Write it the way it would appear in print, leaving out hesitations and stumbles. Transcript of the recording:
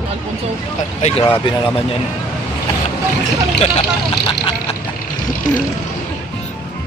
Alfonso. Ay, grabe na naman yan.